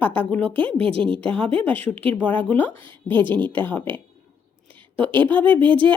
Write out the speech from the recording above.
পাতাগুলোকে ভেজে নিতে হবে বা শুটকির বড়াগুলো ভেজে নিতে হবে। তো এভাবে ভেজে